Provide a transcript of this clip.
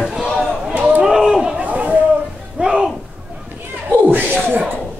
Oh, shit.